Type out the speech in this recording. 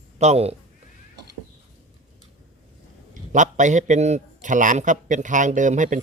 ต้อง รับไปให้เป็นฉลามครับ เป็นทางเดิมให้เป็น